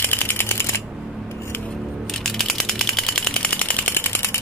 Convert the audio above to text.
(no speech)